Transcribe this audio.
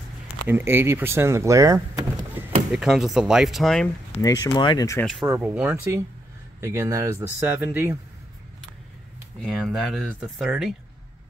And 80% of the glare. It comes with a lifetime, nationwide, and transferable warranty. Again, that is the 70, and that is the 30.